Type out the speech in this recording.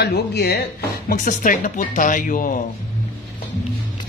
Kalugit, magsa-start na po tayo.